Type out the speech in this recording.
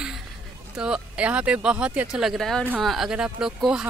तो यहाँ पे बहुत ही अच्छा लग रहा है। और हाँ, अगर आप लोग को।